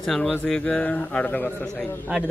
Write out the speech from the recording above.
साल से एक 8-10 बस्ता सही। 8।